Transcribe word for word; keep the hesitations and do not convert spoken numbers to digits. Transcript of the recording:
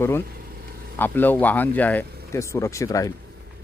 करून आपलं वाहन जे आहे ते सुरक्षित राहील.